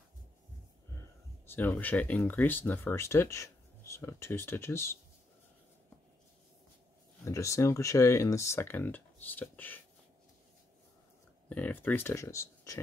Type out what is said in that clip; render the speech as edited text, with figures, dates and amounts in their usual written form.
Single crochet increase in the first stitch, so 2 stitches, and just single crochet in the second stitch. And you have 3 stitches. Chain.